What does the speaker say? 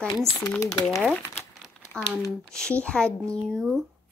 Can see there, she had new